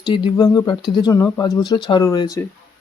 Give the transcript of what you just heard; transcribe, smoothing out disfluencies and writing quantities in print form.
দিব্যাঙ্গ প্রার্থীদের জন্য 5 বছরের ছাড়ও রয়েছে।